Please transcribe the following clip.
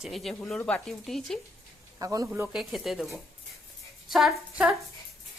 এই যে হুলোর বাটি উঠিয়েছি, এখন হুলোকে খেতে দেবো। ছাড় ছাড়।